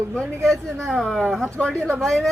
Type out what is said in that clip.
ಬನ್ನಿ ಕೇಸಿ ನಾ ಹಚ್ಕೊಂಡಿಲ್ಲ ಬಾಯಿ.